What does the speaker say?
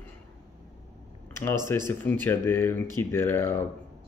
Asta este funcția de închidere a